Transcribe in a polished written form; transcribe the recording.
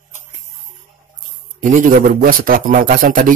Ini juga berbuah setelah pemangkasan tadi.